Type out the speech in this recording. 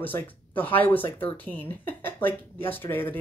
Was like, the high was like 13, like yesterday or the day.